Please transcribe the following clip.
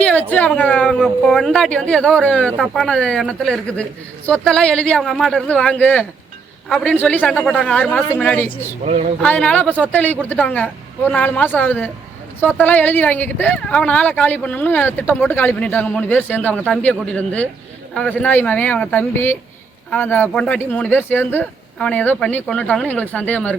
வச்சு அவங்க அவங்க பொண்டாட்டி வந்து ஏதோ ஒரு தப்பான எண்ணத்தில் இருக்குது. சொத்தெல்லாம் எழுதி அவங்க அம்மாட்ட இருந்து வாங்கு அப்படின்னு சொல்லி சண்டை போட்டாங்க 6 மாதத்துக்கு முன்னாடி. அதனால அப்போ சொத்தை எழுதி கொடுத்துட்டாங்க. ஒரு 4 மாதம் ஆகுது. சொத்தெல்லாம் எழுதி வாங்கிக்கிட்டு அவன் ஆளை காலி பண்ணணும்னு திட்டம் போட்டு காலி பண்ணிட்டாங்க. 3 பேர் சேர்ந்து அவங்க தம்பியை கூட்டிகிட்டு வந்து, அவங்க சின்னாயி மாமன், அவங்க தம்பி, அந்த பொண்டாட்டி 3 பேர் சேர்ந்து அவனை ஏதோ பண்ணி கொண்டுட்டாங்கன்னு எங்களுக்கு சந்தேகமாக இருக்குது.